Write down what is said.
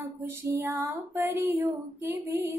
खुशियाँ परियों के भेष।